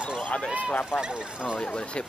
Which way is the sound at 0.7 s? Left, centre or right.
Left.